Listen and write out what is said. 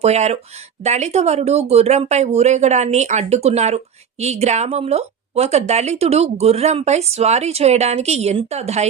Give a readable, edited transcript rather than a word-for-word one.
పోయారు. దళిత వరుడు గుర్రంపై ఊరేగడాన్ని అడ్డుకున్నారు. ఈ గ్రామంలో ఒక దళితుడు గుర్రంపై స్వారీ చేయడానికి ఎంత ధైర్యం.